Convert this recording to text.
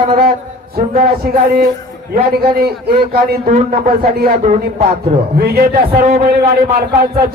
सुंदर अशी गाडी या ठिकाणी 1 आणि 2 नंबर साठी या दोन्ही पात्र. विजेत्या सर्व बैलगाडी मालकांचं.